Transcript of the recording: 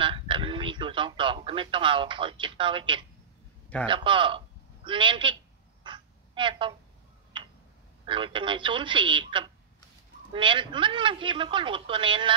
นะแต่มันมีอยู่22แต่ไม่ต้องเอาเอา79ไว้7 ครับ แล้วก็เน้นที่ แม่ก็ ไม่รู้จะไง04กับ เน้นมันบางทีมันก็หลุดตัวเน้นนะ